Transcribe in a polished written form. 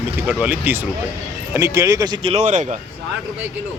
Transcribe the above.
तिखटवाली 30 रुपये. आणि केळी कशी किलोवर आहे का? 60 रुपये किलो.